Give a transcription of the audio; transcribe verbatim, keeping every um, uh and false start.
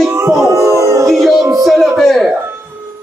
Pont, Guillaume Salabert.